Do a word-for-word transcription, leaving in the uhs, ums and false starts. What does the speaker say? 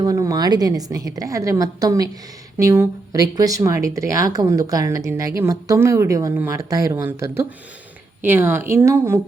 ಮಾಡಿದ್ದೇನೆ ಸ್ನೇಹಿತರೆ. ಆದರೆ ಮತ್ತೊಮ್ಮೆ ನೀವು ರಿಕ್ವೆಸ್ಟ್ ಮಾಡಿದರೆ ಯಾಕೆ ಒಂದು ಕಾರಣದಿಂದಾಗಿ ಮತ್ತೊಮ್ಮೆ ವಿಡಿಯೋವನ್ನು ಮಾಡ್ತಾ ಇರುವಂಥದ್ದು. ಇನ್ನು.